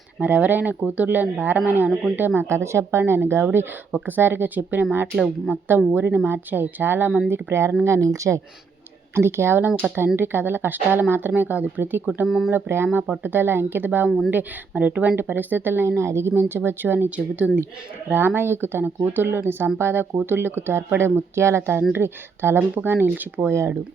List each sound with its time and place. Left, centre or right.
0.2 s speech: right
7.9 s speech: right
9.1 s speech: right
18.1 s speech: right
23.5 s speech: right